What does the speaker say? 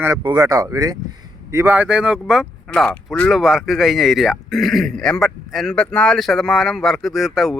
അങ്ങനെ പോകുക കേട്ടോ. ഇവർ ഈ ഭാഗത്തേക്ക് നോക്കുമ്പം കണ്ടോ, ഫുള്ള് വർക്ക് കഴിഞ്ഞ ഏരിയ. 84% വർക്ക് തീർത്ത.